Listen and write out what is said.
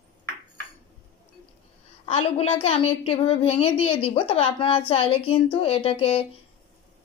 আলুগুলাকে আমি একটু এভাবে ভেঙে দিয়ে দিব, তবে আপনারা চাইলে কিন্তু এটাকে